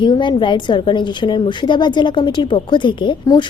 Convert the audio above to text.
Human rights অর্গানাইজেশনের মুর্শিদাবাদ জেলা কমিটির পক্ষ থেকে।